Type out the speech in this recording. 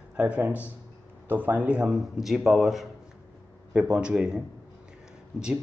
Hi friends, तो finally हम जी power पे पहुंच गए हैं। जी।